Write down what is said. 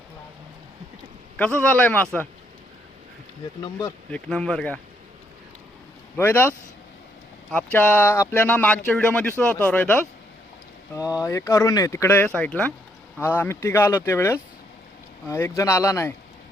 कसं झालाय मासा? एक नंबर. एक नंबर का? रोहिदास, आपल्या ना मागच्या व्हिडिओमध्ये दिसत होता रोहिदास. एक अरुण आहे तिकडे आहे साईडला. आम्ही तिघं आलो त्यावेळेस, एक जण आला नाही.